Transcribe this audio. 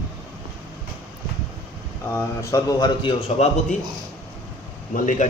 সর্বভারতীয় সভাপতি মল্লিকা।